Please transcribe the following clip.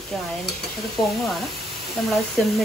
ആയതിനു ശേഷം അത് പൊങ്ങുവാണ്. നമ്മളത് സിമ്മിൽ.